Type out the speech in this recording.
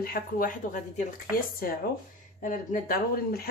الملحة كل واحد وغادي يدير القياس تاعو. أنا البنات ضروري الملحة.